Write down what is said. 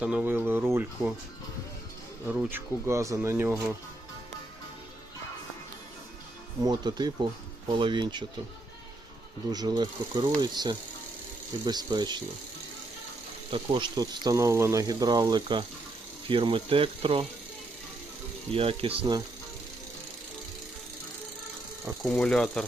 Встановили рульку, ручку газу на нього мототипу половинчату. Дуже легко керується і безпечно. Також тут встановлена гідравлика фірми Tektro, якісна. Акумулятор.